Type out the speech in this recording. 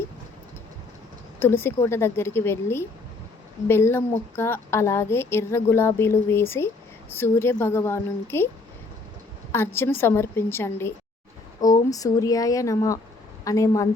తులసి కోట దగ్గరికి వెళ్ళి బెల్లం ముక్క అలాగే ఎర్ర గులాబీలు వేసి సూర్య భగవానునికి అర్ఘ్యం సమర్పించండి. ఓం సూర్యాయ నమః అనే మంత్రం.